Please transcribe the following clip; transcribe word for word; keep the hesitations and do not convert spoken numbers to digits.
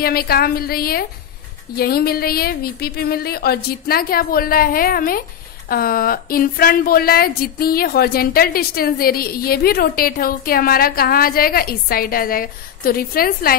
हमें कहाँ मिल रही है, यही मिल रही है, वीपी पे मिल रही है। और जितना क्या बोल रहा है हमें इन फ्रंट बोल रहा है, जितनी ये हॉरिजॉन्टल डिस्टेंस दे रही है ये भी रोटेट होके हमारा कहाँ आ जाएगा, इस साइड आ जाएगा। तो रेफरेंस लाइन।